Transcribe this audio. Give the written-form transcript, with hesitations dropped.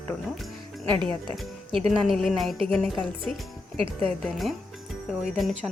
ನಡೆಯುತ್ತೆ. ಇದು ನಾನಿಲ್ಲಿ ನೈಟಿಗೆ ಕಲಸಿ ಇಡ್ತಾ ಇದ್ದೇನೆ. ಸೊ ಇದನ್ನು.